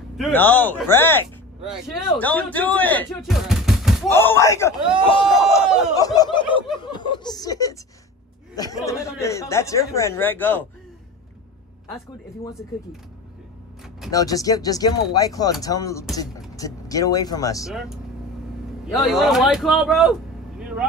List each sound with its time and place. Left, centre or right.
0.2 s a man's voice: centre
5.6 s a sound: centre
5.9 s snicker: centre
8.5 s a man's voice: centre
14.1 s a man's voice: centre
17.6 s speech: centre
19.0 s speech: centre